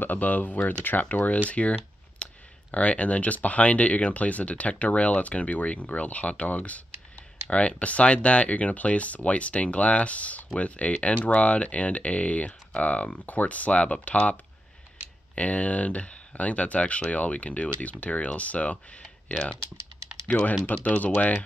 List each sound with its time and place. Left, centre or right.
0.0 s speech: left
20.7 s speech: left